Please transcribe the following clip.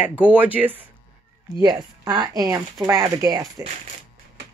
Gorgeous? Yes, I am flabbergasted.